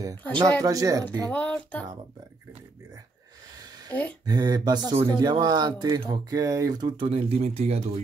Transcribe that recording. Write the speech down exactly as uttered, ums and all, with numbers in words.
Un altro Acerbi. Un'altra volta. Ah, vabbè, incredibile. E Eh, bastone Bastone diamante, ok, tutto nel dimenticatoio.